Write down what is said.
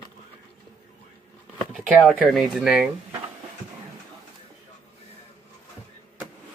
The calico needs a name.